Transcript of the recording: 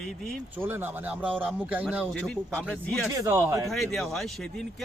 এই দিন চলে না, মানে আমরা ওর আম্মুকে আইনা যেদিন আমরা বুঝিয়ে দেওয়া হয়, উঠাই দেওয়া হয় সেদিনকে।